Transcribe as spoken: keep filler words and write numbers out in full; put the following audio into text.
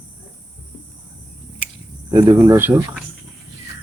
এই দেখুন দর্শক।